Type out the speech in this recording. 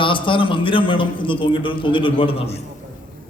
ആസ്ഥാന മന്ദിരം വേണം എന്ന് തോന്നിയിട്ട് ഒരുപാട് നാളായി.